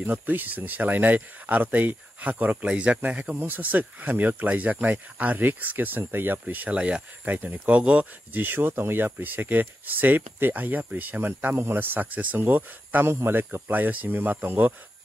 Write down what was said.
No twi se chwng selainai, aro tei hakoro klaijaknai, haikhe mungsa swk hamya klaijaknai, a risk khe chwng tei yapri selaiya. Kaitorni kogo Jisu o tongwi yapri sekhe safe tei a yapri semani tamo hwnmale success wngo, tamo hwnmale kwplaio simi ma tongo.